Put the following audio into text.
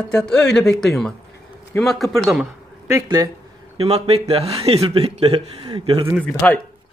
Yat yat öyle bekle Yumak. Yumak kıpırdama. Bekle. Yumak bekle. Hayır bekle. Gördüğünüz gibi hayır.